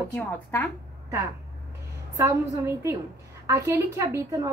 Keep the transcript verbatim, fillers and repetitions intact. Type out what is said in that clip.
Pouquinho alto, tá? Tá. Salmos noventa e um. Aquele que habita no